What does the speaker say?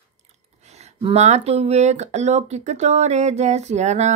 मातु विवेक अलौकिक तोरे, जय सिया राम।